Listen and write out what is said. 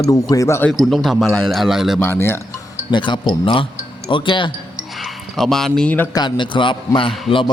ดู quest ว่าเอ้ยคุณต้องทำอะไรอะไรอะไรมาเนี้ยนะครับผมเนาะโอเค ประมาณนี้แล้วกันนะครับ มาเรามา